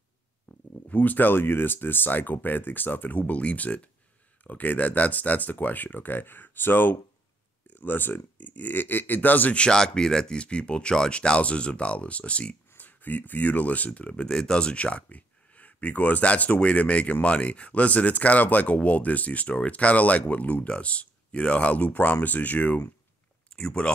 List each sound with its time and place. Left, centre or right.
0.5 s speech: left
9.6 s speech: centre
12.7 s speech: left
14.2 s speech: centre; by 22.8 s left
23.5 s a sound: centre